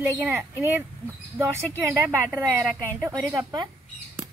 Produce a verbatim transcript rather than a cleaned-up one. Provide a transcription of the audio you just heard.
ഇതിലേക്ക് ഇനി ദോശയ്ക്ക് വേണ്ട ബാറ്റർ തയ്യാറാക്കാനായിട്ട് ഒരു കപ്പ്.